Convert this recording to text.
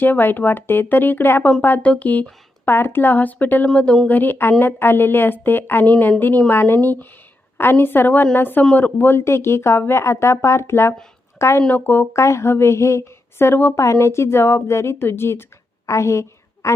वाईट वाटते. तर इकडे आपण पाहतो की पार्थला हॉस्पिटलमधून घरी आणण्यात आलेले असते आणि नंदिनी माननी आणि सर्वांना समोर बोलते की काव्या, आता पार्थला काय नको काय हवे हे सर्व पाहण्याची जबाबदारी तुझीच आहे.